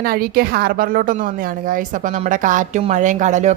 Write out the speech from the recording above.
ഞാൻ അഴീക്കെ ഹാർബറിലോട്ടൊന്ന് വന്നതാണ് ഗായ്സ്. അപ്പോൾ നമ്മുടെ കാറ്റും മഴയും കടലും.